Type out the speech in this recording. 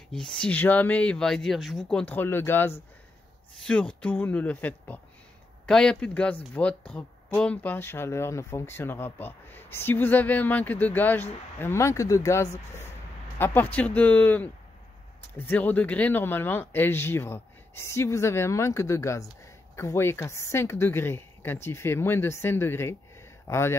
Si jamais il va dire je vous contrôle le gaz, surtout ne le faites pas. Quand il n'y a plus de gaz, votre pompe à chaleur ne fonctionnera pas. Si vous avez un manque de gaz, à partir de 0 degré, normalement, elle givre. Si vous avez un manque de gaz, que vous voyez qu'à 5 degrés, quand il fait moins de 5 degrés,